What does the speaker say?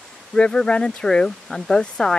River running through on both sides.